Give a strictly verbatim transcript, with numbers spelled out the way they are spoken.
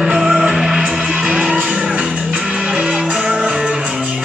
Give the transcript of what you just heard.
(no speech)